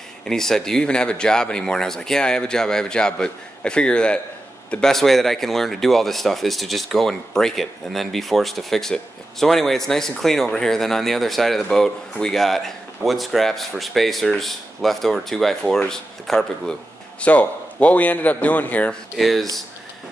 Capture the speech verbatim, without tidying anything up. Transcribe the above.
And he said, do you even have a job anymore? And I was like, yeah, I have a job, I have a job. But I figure that the best way that I can learn to do all this stuff is to just go and break it and then be forced to fix it. So anyway, it's nice and clean over here. Then on the other side of the boat, we got wood scraps for spacers, leftover two by fours, the carpet glue. So what we ended up doing here is